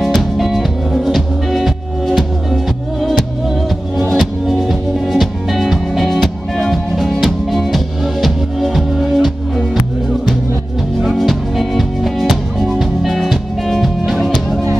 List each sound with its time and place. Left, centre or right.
0.0 s music: centre
11.0 s music: centre